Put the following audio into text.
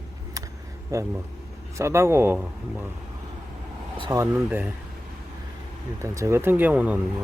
뭐 싸다고 뭐 사왔는데, 일단 저 같은 경우는.